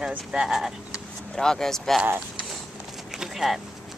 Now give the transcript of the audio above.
Goes bad. It all goes bad. Okay.